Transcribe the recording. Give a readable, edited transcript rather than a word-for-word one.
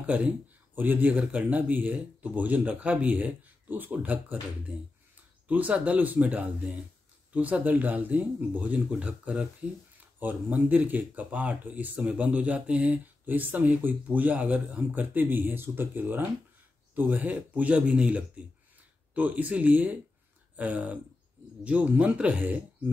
करें, और यदि अगर करना भी है तो भोजन रखा भी है तो उसको ढक कर रख दें, तुलसा दल उसमें डाल दें, तुलसा दल डाल दें, भोजन को ढक कर रखें। और मंदिर के कपाट इस समय बंद हो जाते हैं, तो इस समय कोई पूजा अगर हम करते भी हैं सूतक के दौरान तो वह पूजा भी नहीं लगती। तो इसीलिए जो मंत्र है।